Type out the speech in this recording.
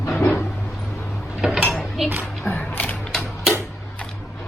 ใส่พริก